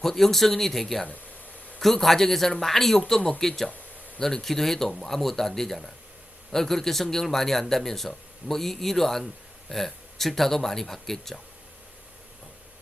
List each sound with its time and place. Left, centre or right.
0.0 s a man's voice: centre
3.2 s speech: centre
3.4 s a man's voice: centre